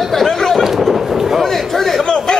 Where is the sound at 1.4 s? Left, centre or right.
Centre.